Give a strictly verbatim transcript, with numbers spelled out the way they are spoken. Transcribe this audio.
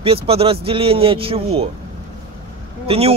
Спецподразделение чего? Ты не